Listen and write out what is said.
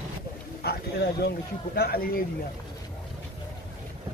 A ina ji wanga shi ko dan alheri na.